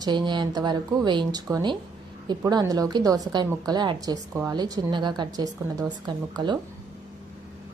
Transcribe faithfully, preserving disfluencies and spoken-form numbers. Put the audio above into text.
Change అయ్యేంత వరకు వేయించుకొని ఇప్పుడు అందులోకి దోసకాయ ముక్కలు యాడ్ చేసుకోవాలి. చిన్నగా కట్ చేసుకున్న దోసకాయ ముక్కలు.